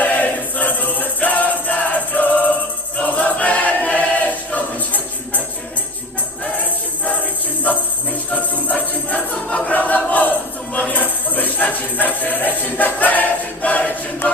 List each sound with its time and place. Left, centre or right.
0.0 s music: left
3.0 s choir: left
6.4 s music: left
8.3 s music: left